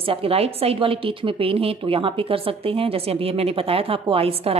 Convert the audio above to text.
जैसे आपके right side वाले टीथ में पेन है तो यहाँ पे कर सकते हैं। जैसे अभी मैंने बताया था आपको आइज का।